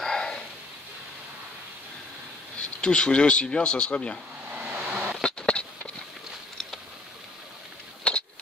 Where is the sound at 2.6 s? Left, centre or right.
Centre.